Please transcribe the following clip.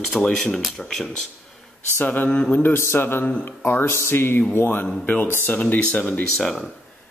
Installation instructions. Windows 7 RC1 build 7077.